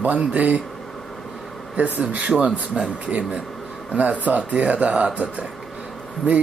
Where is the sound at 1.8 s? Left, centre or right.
Right.